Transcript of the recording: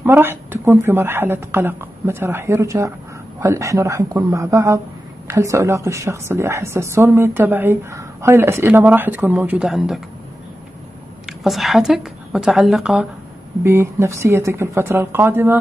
ما راح تكون في مرحلة قلق، متى راح يرجع، وهل إحنا راح نكون مع بعض، هل سألاقي الشخص اللي أحسه ال soulmate تبعي. هاي الأسئلة ما راح تكون موجودة عندك. فصحتك متعلقة بنفسيتك الفترة القادمة.